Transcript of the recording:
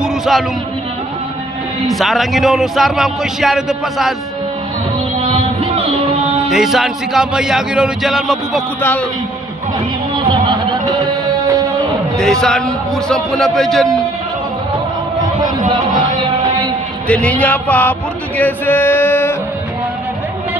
Buuru Saalum. Sarr a ngi noonu, Sarr maa ngi koy siyaare de passage. Ndeysaan si kamba yaa ngi noonu, jëlal ma Buuba Koutal. Ndeysaan buur samp na béjjën te ni ñaapa portugais.